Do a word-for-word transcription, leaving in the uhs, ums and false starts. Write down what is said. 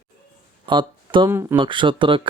അത്തം നക്ഷത്ര.